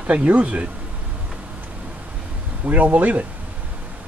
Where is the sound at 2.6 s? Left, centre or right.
Right.